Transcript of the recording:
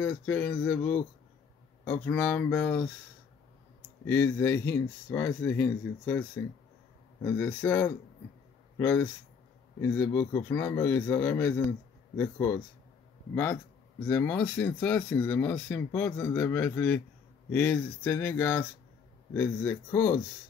That appear in the book of Numbers is the hints, twice the hints, interesting. And the third place in the book of Numbers is a remez and the codes. But the most interesting, the most important definitely is telling us that the codes.